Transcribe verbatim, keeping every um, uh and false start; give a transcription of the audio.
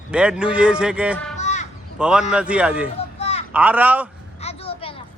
Bad news એ છે કે પવન નથી આજે. આ રાવ. આ જુઓ પેલા.